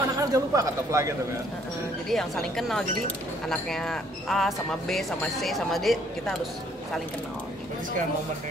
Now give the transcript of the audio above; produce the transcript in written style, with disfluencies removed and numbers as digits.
Anak-anak jangan lupa kata Fla gitu kan. Jadi yang saling kenal, jadi anaknya A sama B sama C sama D kita harus saling kenal. Berarti sekarang momen.